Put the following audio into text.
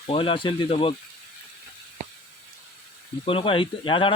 फल असेल तिथं बघ. नको नको, इथं ह्या झाडा.